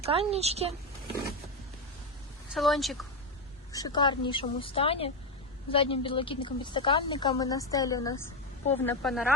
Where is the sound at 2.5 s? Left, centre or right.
Centre.